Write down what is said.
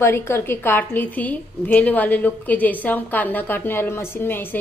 बारीक करके काट ली थी, भेल वाले लोग के जैसा हम कांदा काटने वाले मशीन में ऐसे।